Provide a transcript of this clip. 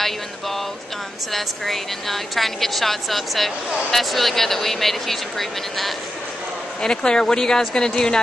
In the ball, so that's great, and trying to get shots up, so that's really good that we made a huge improvement in that. AnnaClare, what are you guys going to do now?